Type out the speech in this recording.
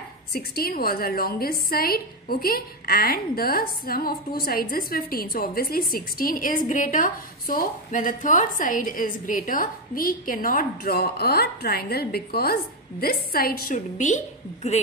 16 was our longest side, okay, and the sum of two sides is 15. So obviously 16 is greater. So when the third side is greater, we cannot draw a triangle because this side should be greater.